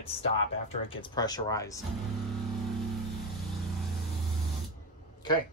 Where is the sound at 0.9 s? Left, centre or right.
Centre.